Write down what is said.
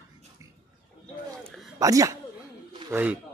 भाजिया। वहीं।